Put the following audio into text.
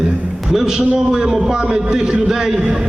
Ми вшановуємо пам'ять тих людей,